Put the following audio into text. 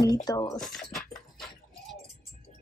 Bonitos.